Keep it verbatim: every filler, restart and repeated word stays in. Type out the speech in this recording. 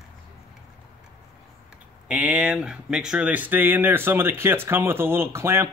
And make sure they stay in there. Some of the kits come with a little clamp.